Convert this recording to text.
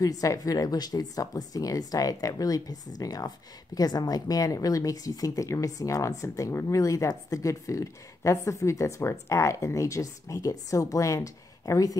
Food is diet food. I wish they'd stop listing it as diet. That really pisses me off because I'm like, man, it really makes you think that you're missing out on something when really that's the good food. That's the food that's where it's at, and they just make it so bland. Everything.